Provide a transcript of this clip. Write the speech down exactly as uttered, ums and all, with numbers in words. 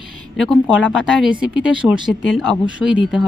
এরকম কলা পাতার রেসিপিতে সর্ষের তেল অবশ্যই দিতে হবে।